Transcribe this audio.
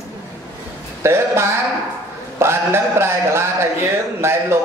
ទៅបាននឹងប្រែកាឡាថាយើងមិនមែនលោក។